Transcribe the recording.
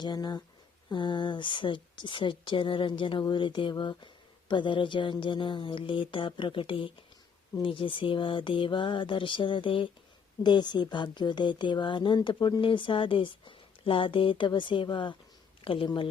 जन सज्जन रंजन गुरुदेव पदरज अंजन लेता प्रकटे निज सेवा देवा दर्शन दे देसी भाग्योदय देवा अनंत पुण्य साधेस लादे तव सेवा. कलिमल.